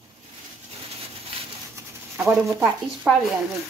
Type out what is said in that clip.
Agora eu vou tá espalhando